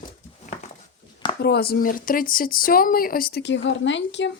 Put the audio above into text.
Розмір 37, ось такі гарненькі.